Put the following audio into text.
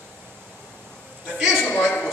The Israelite was